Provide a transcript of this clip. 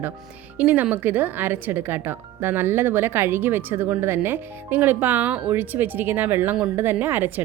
ഇനി നമുക്കിത് അരച്ചെടുക്കാം കേട്ടോ. ഇതാ നല്ലതുപോലെ കഴുകി വെച്ചത് കൊണ്ട് തന്നെ നിങ്ങളിപ്പോൾ ആ ഒഴിച്ച് വെച്ചിരിക്കുന്ന വെള്ളം കൊണ്ട് തന്നെ അരച്ചെടുക്കാം.